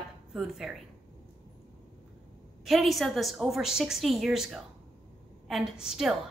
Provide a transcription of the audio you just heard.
Food Fairy. Kennedy said this over 60 years ago, and still